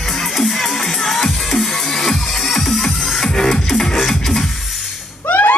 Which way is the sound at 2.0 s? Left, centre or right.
Centre.